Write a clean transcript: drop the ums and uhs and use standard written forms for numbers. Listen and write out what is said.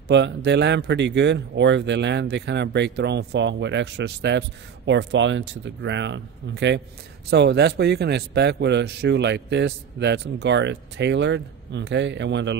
But they land pretty good, or if they land, they kind of break their own fall with extra steps or fall into the ground. Okay, so that's what you can expect with a shoe like this that's Guard tailored. Okay, and with a